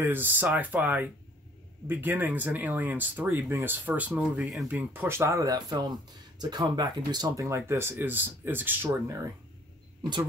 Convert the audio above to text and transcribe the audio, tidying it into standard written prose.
His sci-fi beginnings in Aliens 3 being his first movie and being pushed out of that film to come back and do something like this is extraordinary. And to